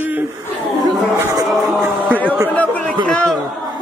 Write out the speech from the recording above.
I opened up an account.